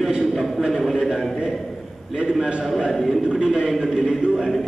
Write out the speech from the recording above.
తక్కువ ఇవ్వలేదా అంటే, లేదు మాస్టారు, అది ఎందుకు డిలే అయిందో తెలియదు అని.